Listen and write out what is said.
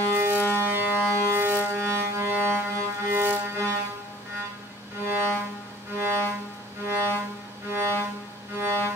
(no speech)